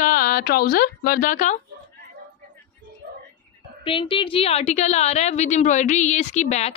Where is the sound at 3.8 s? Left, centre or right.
Left.